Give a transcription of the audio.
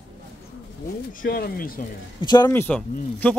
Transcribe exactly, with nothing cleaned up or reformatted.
Bu uch yarim ming so'm. Uch yarim ming so'm. Ko'p.